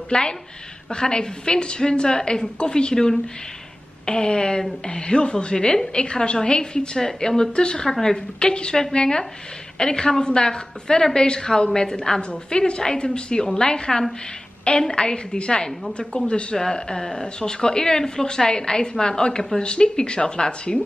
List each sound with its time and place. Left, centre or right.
0.1 s a woman's voice: left
16.5 s speech: left